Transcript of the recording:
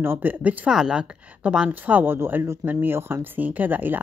بدفع لك. طبعا تفاوضوا، قال له 850 كذا إلى.